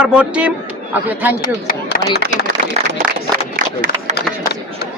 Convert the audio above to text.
Both team. Okay, thank you.